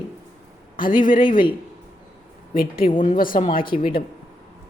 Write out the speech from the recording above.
அதிவிரைவில் வெற்றி உன்வசமாகிவிடும்.